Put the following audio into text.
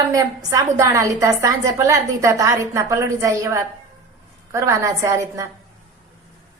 મેં સાબુદાણા લીધા, સાંજે પલાળી દીધા હતા. આ રીતના પલળી જાય એવા કરવાના છે આ રીતના.